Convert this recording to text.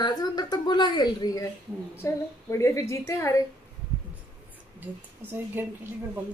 अंदर तंबोला खेल रही है। चलो बढ़िया, फिर जीते हारे? जीते, सही गेम खेली फिर बंद।